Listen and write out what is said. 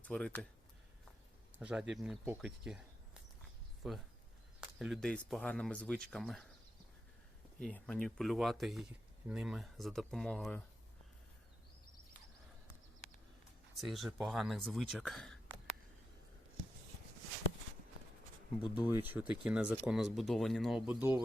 Творити жадібні покидьки в людей з поганими звичками і маніпулювати ними за допомогою цих же поганих звичок, будуючи такі незаконно збудовані новобудови.